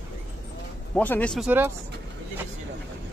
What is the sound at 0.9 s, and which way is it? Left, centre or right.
Speech, centre.